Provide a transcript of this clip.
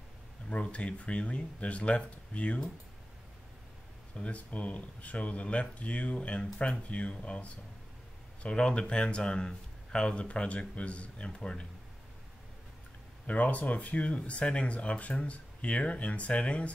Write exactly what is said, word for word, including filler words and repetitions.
Rotate freely. There's left view. So this will show the left view and front view also. So it all depends on how the project was imported. There are also a few settings options here in settings.